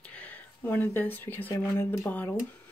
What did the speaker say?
I wanted this because I wanted the bottle.